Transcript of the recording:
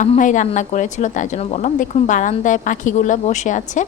আম্মাই রান্না করেছিল, তার জন্য বললাম। দেখুন বারান্দায় পাখিগুলো বসে আছে।